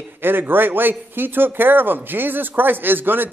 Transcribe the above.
in a great way. He took care of them. Jesus Christ is going to